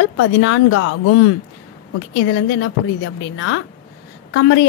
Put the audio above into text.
14 ஆகும். ஓகே, இதுலேருந்து என்ன புரியுது அப்படின்னா, கமரி.